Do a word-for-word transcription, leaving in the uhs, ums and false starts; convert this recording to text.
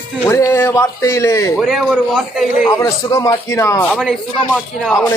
ஒரே வார்த்தையிலே ஒரே ஒரு வார்த்தையிலே அவனை சுகமாக்கினார். அவனை சுகமாக்கினார். அவனை.